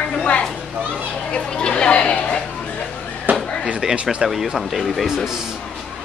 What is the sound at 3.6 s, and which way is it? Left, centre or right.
Speech, right.